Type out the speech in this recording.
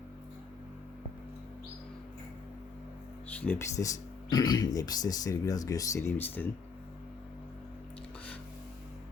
Şu lepistesleri biraz göstereyim istedim.